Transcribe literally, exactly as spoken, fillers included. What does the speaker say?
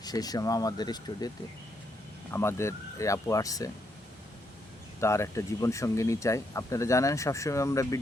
সেই সময় আমাদের স্টুডিওতে আমাদের এই আপু আসছে, তার একটা জীবন সঙ্গিনী চাই। আপনারা জানেন সবসময় আমরা।